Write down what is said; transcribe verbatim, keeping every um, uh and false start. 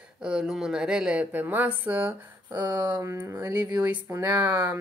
lumânărele pe masă. Liviu îi spunea.